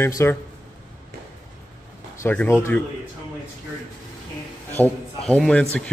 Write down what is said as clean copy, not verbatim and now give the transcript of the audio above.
Name, sir? So I can hold you. It's Homeland Security. Can't Homeland Security.